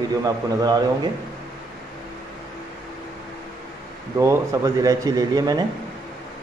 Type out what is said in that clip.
Video में आपको नज़र आ रहे होंगे। 2 सब्ज़ इलायची ले लिए मैंने।